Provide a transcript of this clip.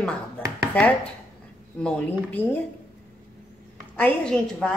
Certo? Mão limpinha. Aí a gente vai.